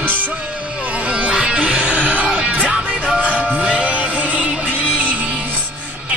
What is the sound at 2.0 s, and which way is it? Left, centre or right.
Music, right.